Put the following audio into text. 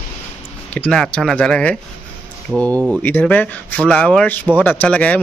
कितना अच्छा नज़ारा है। तो इधर पे फ्लावर्स बहुत अच्छा लगा है।